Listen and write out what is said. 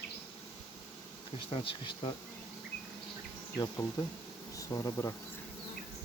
Kıştan çıkışta yapıldı. Sonra bıraktık.